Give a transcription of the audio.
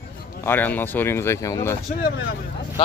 Aryandan so'raymiz ekan unda.